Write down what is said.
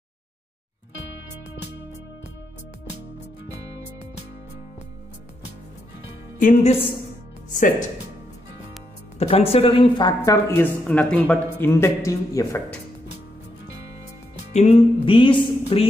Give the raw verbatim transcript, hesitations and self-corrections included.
In this set, the considering factor is nothing but inductive effect. In these three